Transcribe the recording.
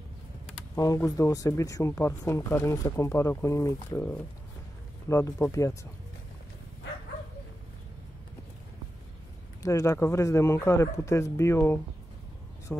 Au un gust deosebit și un parfum care nu se compară cu nimic luat după piață. Deci dacă vreți de mâncare, puteți bio să